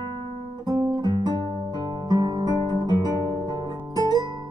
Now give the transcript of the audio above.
(no speech)